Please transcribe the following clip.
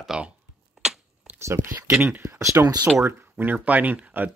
Though. So getting a stone sword when you're fighting a